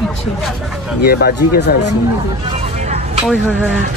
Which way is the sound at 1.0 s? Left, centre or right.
Left.